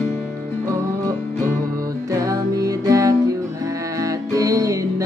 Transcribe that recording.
Oh, oh, tell me that you had enough.